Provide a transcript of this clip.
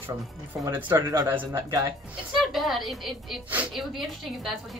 From what it started out as in that guy. It's not bad. It would be interesting if that's what he's